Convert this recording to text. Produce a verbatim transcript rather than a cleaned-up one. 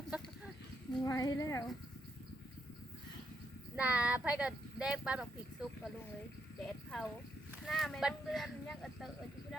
ไว้แล้ว หนาไผก็แดกปลาบักพริกซุกปะลุงเลยแดดเผา หน้าไม่ต้องเดือนยังเออเตออยู่พี่น้อง.